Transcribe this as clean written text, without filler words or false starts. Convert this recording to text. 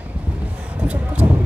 Kom så, kom så.